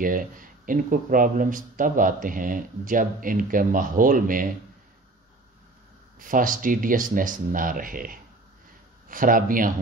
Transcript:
है। इनको प्रॉब्लम्स तब आते हैं जब इनके माहौल में फास्टिडियसनेस ना रहे, ख़राबियाँ।